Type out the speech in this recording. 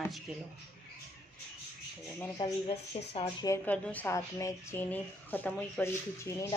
5 kilo. तो मैंने कहा वीवर्स के साथ शेयर कर दूँ। साथ में चीनी ख़त्म हुई पड़ी थी, चीनी।